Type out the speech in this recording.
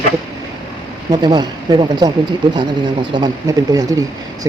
นับได้ว่าได้ร่วมกันสร้างพื้นฐานอันดีงามของสถาบันและเป็นตัวอย่างที่ดี